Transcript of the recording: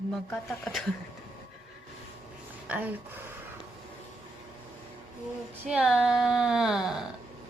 눈만 까딱까딱. 아이고. 뭉치야.